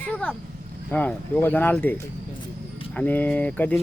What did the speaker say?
शुभम. हां, दोघं जण आले ते. आणि कधी?